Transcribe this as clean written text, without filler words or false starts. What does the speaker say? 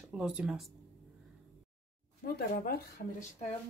лозим аст. Мо дар аввал хамираша тайёр.